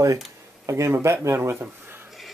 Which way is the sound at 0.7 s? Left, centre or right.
Right.